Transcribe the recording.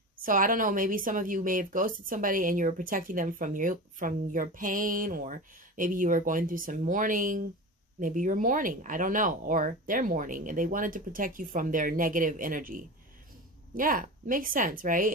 So I don't know, maybe some of you may have ghosted somebody and you were protecting them from your pain, or maybe you were going through some mourning. Maybe you're mourning, I don't know, or they're mourning and they wanted to protect you from their negative energy. Yeah, makes sense, right?